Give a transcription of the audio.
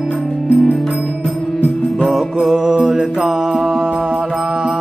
Bokul Tola.